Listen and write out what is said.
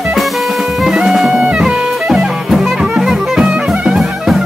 (no speech)